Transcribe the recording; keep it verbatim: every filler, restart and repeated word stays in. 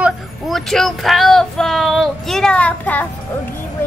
We're too powerful. Do you know how powerful Oogie?